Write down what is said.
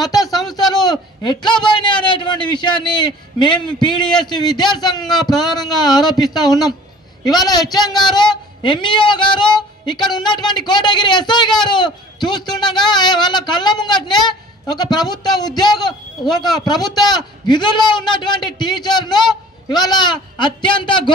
మత సంస్థలు ఎట్లా పోయినాయి అనేటువంటి విషయాన్ని మేము పీడిఎస్ విద్యార్థి సంఘంగా ప్రధానంగా ఆరోపిస్తూ ఉన్నాం. ఇవాళ హెచ్ఎం గారు, ఎంఈఓ గారు, ఇక్కడ ఉన్నటువంటి కోటగిరి ఎస్ఐ గారు చూస్తుండగా వాళ్ళ కళ్ళ ముంగట్నే ఒక ప్రభుత్వ విధుల్లో ఉన్నటువంటి టీచర్ను ఇవాళ అత్యంత